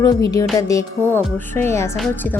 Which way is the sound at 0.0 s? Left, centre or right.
Centre.